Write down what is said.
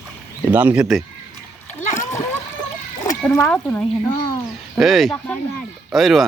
ধান খেতে। তোর মাও তো নাই। এই এই রোহান।